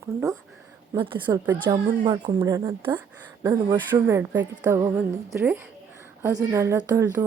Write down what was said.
ಮತ್ತು ಸ್ವಲ್ಪ ಜಾಮೂನ್ ಮಾಡ್ಕೊಂಬಿಡೋಣ ಅಂತ ನಾನು ಮಶ್ರೂಮ್ 2 ಪ್ಯಾಕೆಟ್ ತೊಗೊಬಂದಿದ್ರಿ. ಅದನ್ನೆಲ್ಲ ತೊಳೆದು.